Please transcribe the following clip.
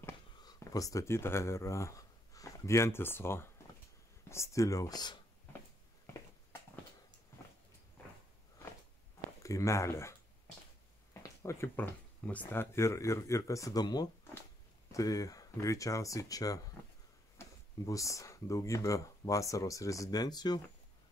Pastatyta yra vientiso stiliaus kaimelio. Tokį ir kas įdomu, tai greičiausiai čia bus daugybė vasaros rezidencijų.